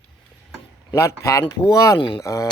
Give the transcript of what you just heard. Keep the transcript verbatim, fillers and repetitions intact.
ลัดผานพวนอ่า